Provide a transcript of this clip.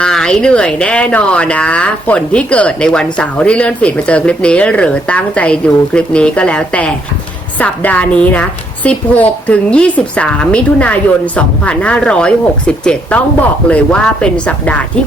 หายเหนื่อยแน่นอนนะ คนที่เกิดในวันเสาร์ที่เลื่อนฟีดมาเจอคลิปนี้ หรือตั้งใจดูคลิปนี้ก็แล้วแต่ สัปดาห์นี้นะ 16 ถึง 23 มิถุนายน 2567 ต้องบอกเลยว่าเป็นสัปดาห์ที่